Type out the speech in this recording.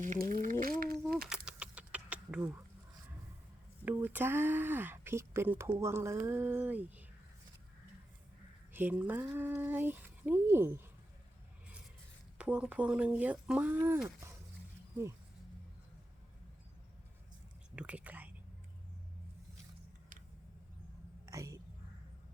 นี้ ดู ดูจ้าพริกเป็นพวงเลย เห็นไหม นี่ พวงพวงหนึ่งเยอะมาก นี่ ดูใกล้ๆไอ